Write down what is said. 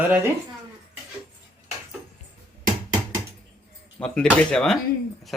రాజీ, మొత్తం తిప్పేసావా?